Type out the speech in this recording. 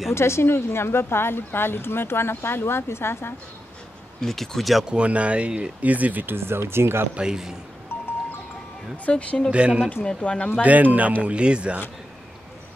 Utashinda ukiniambia pahali pahali tumetoana pahali wapi sasa? Nikikuja kuona hizi vitu za ujinga hapa hivi. So ukishinda ukisema tumetoana mbali. Then namuuliza.